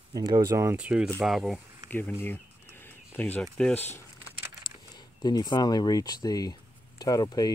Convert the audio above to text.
And goes on through the Bible, giving you things like this. Then you finally reach the title page.